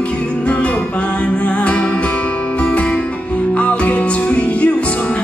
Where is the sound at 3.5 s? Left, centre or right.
Left.